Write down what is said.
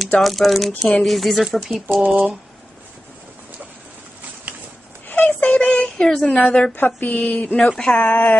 Dog bone candies. These are for people. Hey, Sabe. Here's another puppy notepad.